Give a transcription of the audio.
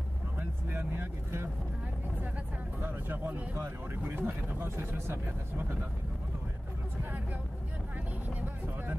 რომელი წლიანია კითხე? არ ვიცი, რაღაცა. რა რო ჩახვალ უთხარი, ორი კვირის ნაყიდი მყავს, ეს მე 3000 მაქვს გადაყიდო, მოდი 2000 არ გავყიდიო, თან იგინება. ცოდენ.